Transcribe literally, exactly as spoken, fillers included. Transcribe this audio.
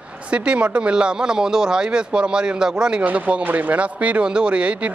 City மட்டும் இல்லாமல் நம்ம வந்து ஒரு ஹைவேஸ் போகிற மாதிரி இருந்தால் கூட நீங்கள் வந்து போக முடியும். ஏன்னா ஸ்பீடு வந்து ஒரு எயிட்டி.